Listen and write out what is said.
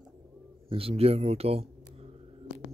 There's some Gerotor.